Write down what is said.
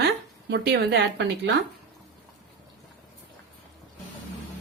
முட்டையை வந்து ஆட் பண்ணிக்கலாம்.